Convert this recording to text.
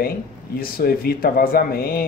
Isso evita vazamento.